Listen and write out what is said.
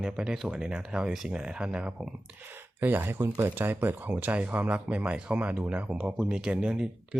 นี้ไปได้สวยเลยนะชาวราศีสิงห์หลายๆท่านนะครับผม ก็อยากให้คุณเปิดใจเปิดหัวใจความรักใหม่ๆเข้ามาดูนะผมเพราะคุณมีเกณฑ์เรื่องที่